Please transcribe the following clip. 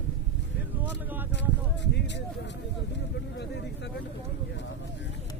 फिर जोर लगा थोड़ा सा। ठीक।